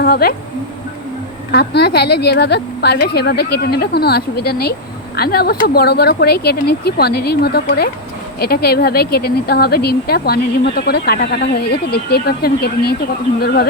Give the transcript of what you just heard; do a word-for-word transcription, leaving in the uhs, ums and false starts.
হবে। আপনারা চাইলে যেভাবে পারবে সেভাবে কেটে নেবে, কোনো অসুবিধা নেই। আমি অবশ্য বড় বড় করেই কেটে নিচ্ছি পনিরের মতো করে। এটাকে এইভাবেই কেটে নিতে হবে। ডিমটা পনিরের মতো করে কাটা কাটা হয়ে গেছে, দেখতেই পাচ্ছি আমি কেটে নিয়েছি কত সুন্দরভাবে।